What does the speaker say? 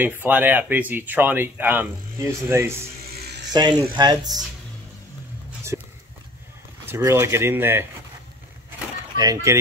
Been flat out busy trying to use these sanding pads to really get in there and get